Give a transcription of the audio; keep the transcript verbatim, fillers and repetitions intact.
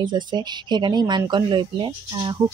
আছে, সেইকাৰণে ইমানকণ লৈ পেলাই সুখ।